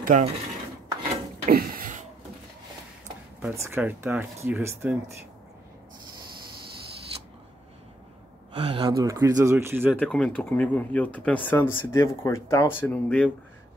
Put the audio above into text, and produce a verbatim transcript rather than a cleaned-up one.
Tá. Para descartar aqui o restante. Ai, lá do orquídeas, as orquídeas, ele até comentou comigo e eu tô pensando se devo cortar ou se não devo.